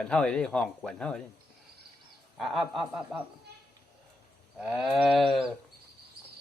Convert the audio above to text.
นเฮาเด้ ฮ้องกวนเฮาเด้ อ้ำ อ้ำ อ้ำ อ้ำ เออ